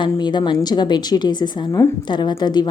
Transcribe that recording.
దాని మీద మంచిగా బెడ్షీట్ వేసేసాను. తర్వాత.